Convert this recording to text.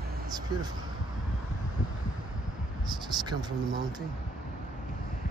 It's beautiful. It's just come from the mountain.